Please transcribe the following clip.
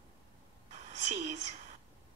Seas.